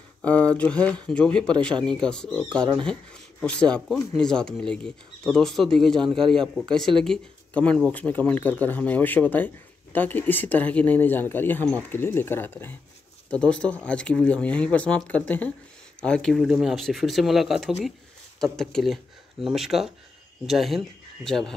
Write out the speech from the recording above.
जो है जो भी परेशानी का कारण है उससे आपको निजात मिलेगी। तो दोस्तों, दी गई जानकारी आपको कैसी लगी कमेंट बॉक्स में कमेंट कर कर हमें अवश्य बताएं, ताकि इसी तरह की नई नई जानकारी हम आपके लिए लेकर आते रहें। तो दोस्तों, आज की वीडियो हम यहीं पर समाप्त करते हैं। आज की वीडियो में आपसे फिर से मुलाकात होगी। तब तक के लिए नमस्कार, जय हिंद, जय भारत।